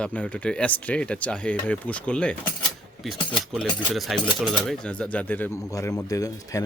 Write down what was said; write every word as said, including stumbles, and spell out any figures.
আপনার ওটা অ্যাস্ট্রে, এটা চাহে এভাবে পুশ করলে, পিস পুশ করলে ভিতরে ছাইগুলো চলে যাবে। যাদের ঘরের মধ্যে ফ্যান।